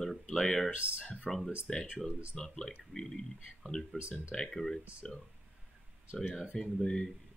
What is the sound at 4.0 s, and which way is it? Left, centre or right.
Speech, right.